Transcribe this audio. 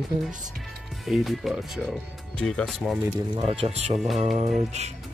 80 bucks, yo. Dude got small, medium, large, extra large.